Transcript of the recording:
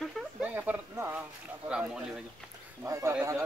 Venga, no. Ramón, le digo yo.